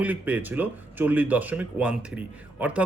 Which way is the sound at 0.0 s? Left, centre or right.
Centre.